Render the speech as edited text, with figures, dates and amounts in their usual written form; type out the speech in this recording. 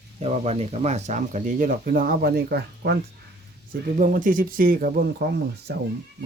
แต่ว่าวันนี้ก็มา3ก็ดีอยู่ดอกพี่น้องเอาวันนี้ก็ก่อน สิไปเบิ่งวันที่14ก็เบิ่งของมื้อเช้า